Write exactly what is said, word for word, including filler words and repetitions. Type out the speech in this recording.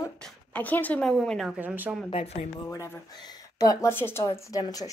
I can't see my room right now because I'm still in my bed frame or whatever. But let's get started with the demonstration.